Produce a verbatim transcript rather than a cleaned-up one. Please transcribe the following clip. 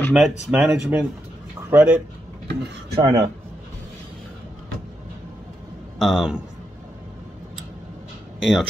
Mets management credit, trying to, um, you know,